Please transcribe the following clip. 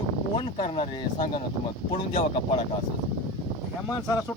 कोण करणार आहे सांगा ना, तुम्हाला पडून द्यावा का पडा का असं? ह्या माणसाला.